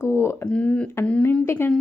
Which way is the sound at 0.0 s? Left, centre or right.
Left.